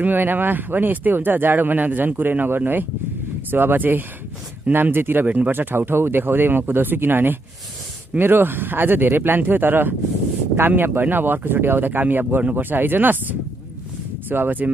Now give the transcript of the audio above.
गर्मी महिनामा पनि यस्तै हुन्छ, जाडो महिनामा त झन् कुरै नगर्नु है। सो अब चाहिँ नाम्चेतिर भेट्नुपर्छ, ठाउँ ठाउँ देखाउँदै म कुदाउँछु, किनभने मेरो आज धेरै प्लान थियो तर कामयाब भएन। अब अर्कोचोटि आउँदा कामयाब गर्नुपर्छ है जनस। सो अब चाहिँ।